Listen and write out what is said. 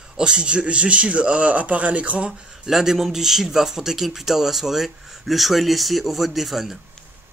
Ensuite, The Shield apparaît à l'écran. L'un des membres du Shield va affronter Kane plus tard dans la soirée. Le choix est laissé au vote des fans.